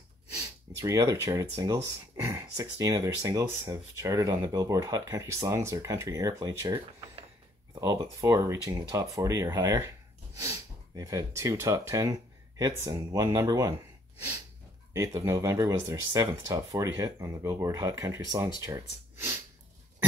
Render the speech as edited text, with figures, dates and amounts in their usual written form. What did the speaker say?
And three other charted singles. 16 of their singles have charted on the Billboard Hot Country Songs or Country Airplay chart, with all but four reaching the top 40 or higher. They've had two top 10 hits and one number one. 8th of November was their seventh top 40 hit on the Billboard Hot Country Songs charts.